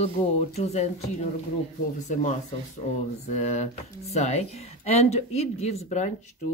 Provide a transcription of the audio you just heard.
Go to the anterior group of the muscles of the thigh, and it gives branch to